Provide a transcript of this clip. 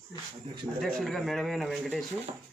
అధ్యక్షులుగా మేడమైన వెంకటేష్.